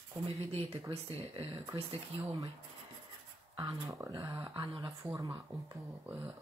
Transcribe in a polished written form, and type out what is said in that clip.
Come vedete, queste chiome hanno la forma un po'